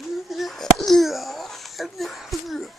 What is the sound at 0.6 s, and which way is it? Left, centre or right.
A child's voice, centre.